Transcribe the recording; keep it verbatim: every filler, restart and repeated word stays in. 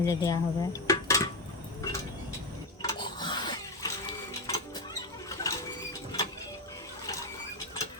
দেওয়া হবে।